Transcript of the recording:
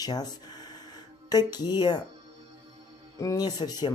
Сейчас такие не совсем.